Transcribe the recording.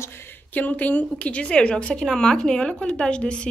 Que eu não tenho o que dizer. Eu jogo isso aqui na máquina e olha a qualidade desse.